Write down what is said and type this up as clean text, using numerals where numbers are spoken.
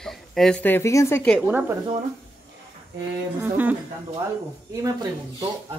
Fíjense que una persona me estaba comentando algo y me preguntó.